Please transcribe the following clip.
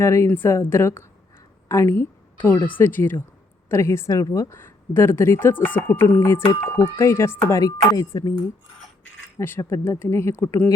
4 inch अद्रक आणि थोडंसं जिरं. तर हे सर्व दरदरीतच असं कुटून घ्यायचं आहे, खूप काही जास्त बारीक करायचं नाही आहे. अशा पद्धतीने हे कुटून.